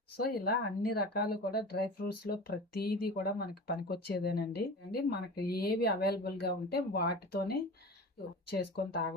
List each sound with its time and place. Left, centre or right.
0.2 s speech: left